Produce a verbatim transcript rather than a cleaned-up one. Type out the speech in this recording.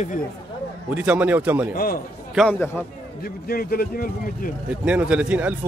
فيها. ودي ثمانية وثمانية. آه. كام دخل؟ دي ب اثنين وثلاثين ألف ومئتين. اثنين وثلاثين ألف.